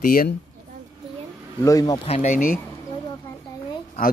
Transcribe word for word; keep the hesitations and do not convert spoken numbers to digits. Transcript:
ទាន លុយមកផែនដីនេះ លុយមកផែនដីនេះ។ ឲ្យ។